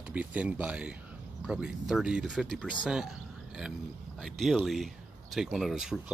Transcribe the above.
To be thinned by probably 30 to 50%, and ideally take one of those fruit.